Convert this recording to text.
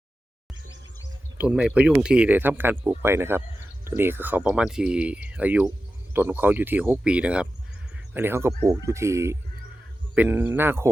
ต้นไม้พะยุงที่ได้ทำการปลูกไปนะครับ ตัวนี้ก็เขาประมาณที่อายุต้นของเขาอยู่ที่6 ปีนะครับ อันนี้เขาก็ปลูกอยู่ที่ เป็นหน้าโค